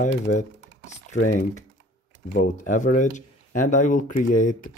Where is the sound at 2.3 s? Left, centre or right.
Left.